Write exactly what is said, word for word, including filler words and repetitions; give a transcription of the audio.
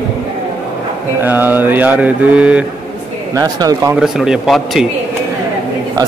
யார் இது? National காங்கிரஸினுடைய party.